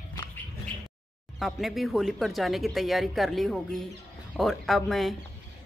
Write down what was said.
आपने भी होली पर जाने की तैयारी कर ली होगी। और अब मैं।